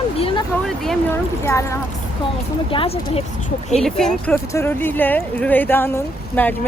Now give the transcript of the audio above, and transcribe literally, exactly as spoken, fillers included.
Birine favori diyemiyorum ki diğerlerine haksızlık olmasın ama gerçekten hepsi çok iyiydi. Elif'in profiterolüyle Rüveyda'nın mercimek.